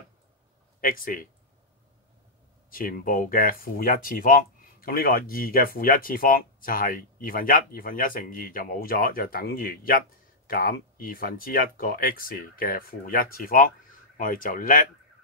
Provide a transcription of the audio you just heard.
x 全部嘅負一次方。咁呢個二嘅負一次方就係二分一，二分一乘二就冇咗，就等於一減二分之一個 x 嘅負一次方。我哋就 let。